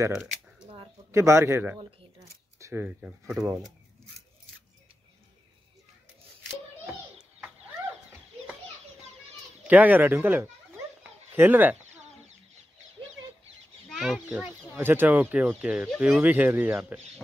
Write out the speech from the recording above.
कि बाहर खेल रहा है? ठीक है, फुटबॉल। क्या कर रहा है ट्विंकल? खेल रहा है? ओके, अच्छा, ओके ओके, पीयू भी खेल रही है यहाँ पे।